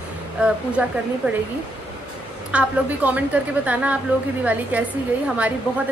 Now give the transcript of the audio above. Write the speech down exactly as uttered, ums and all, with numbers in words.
पूजा करनी पड़ेगी। आप लोग भी कमेंट करके बताना आप लोगों की दिवाली कैसी गई। हमारी बहुत।